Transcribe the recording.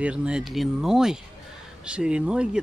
Наверное, длиной, шириной где-то.